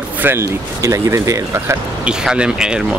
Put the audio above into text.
Friendly y la gente tiene que trabajar. Y Harlem es hermoso.